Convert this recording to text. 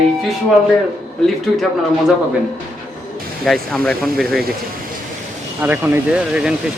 এই ফিশ ওয়ার্ল্ডের লিফট উঠে আপনারা মজা পাবেন। গাইস, আমরা এখন বের হয়ে গেছি। আর এখন এই যে red and fish.